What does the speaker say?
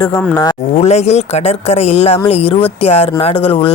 உலகில் கடற்கரை இல்லாமல் 26 நாடுகள் உள்ளன.